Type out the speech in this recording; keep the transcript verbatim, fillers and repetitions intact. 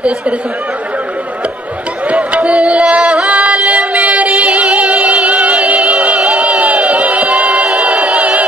पेश करे। लाल मेरी।